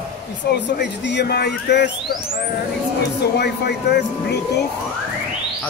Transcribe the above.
It's also HDMI test, it's also Wi-Fi test, Bluetooth. A.